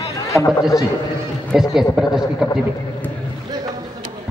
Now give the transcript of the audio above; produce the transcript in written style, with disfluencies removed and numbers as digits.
Number Jersey SK brothers की कब्जे में।